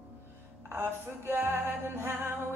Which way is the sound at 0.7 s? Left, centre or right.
Right.